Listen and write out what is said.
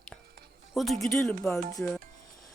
Hadi gidelim bence.